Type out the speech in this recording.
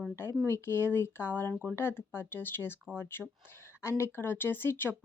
ఉంటాయి. మీకు ఏది కావాలనుకుంటే అది పర్చేస్ చేసుకోవచ్చు. అండ్ ఇక్కడ వచ్చేసి.